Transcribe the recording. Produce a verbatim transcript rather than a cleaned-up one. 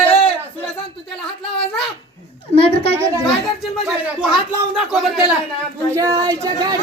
ए, तुला सांगतो, त्याला हात लावायचा. नाहीतर काय करते? काय करशील म्हणजे? तू हात लावून दाखव बरं त्याला. तुझ्या आईच्या गाडी.